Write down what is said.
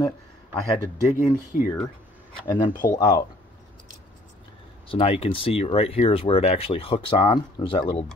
I had to dig in here and then pull out. So now you can see right here is where it actually hooks on. There's that little